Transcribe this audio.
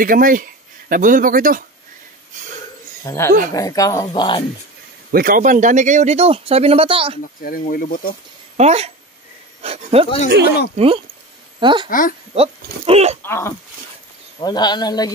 Gamay. Nabunol pa ko ito. Wala na kay kauban. Uy, kauban, dami kayo dito. Sabi ng bata. Anak siya rin mo ilubot oh. Ha? Saan yung ano? Hmm? Ha? Ha? Op. Wala na lagi.